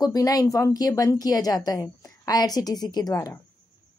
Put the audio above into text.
बिना इन्फॉर्म किए बंद किया जाता है IRCTC के द्वारा।